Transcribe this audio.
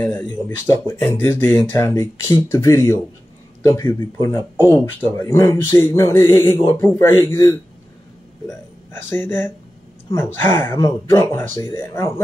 That you're gonna be stuck with. In this day and time, they keep the videos. Them people be putting up old stuff like, you remember you said, you remember here go a proof right here. Like, I said that? I was high. I was drunk when I said that. I don't remember.